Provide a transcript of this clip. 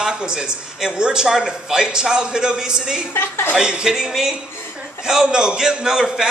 Tacos is. And we're trying to fight childhood obesity? Are you kidding me? Hell no, get another fat.